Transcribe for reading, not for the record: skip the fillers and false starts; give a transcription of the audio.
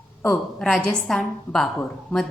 अ. Rajasthan Bagor.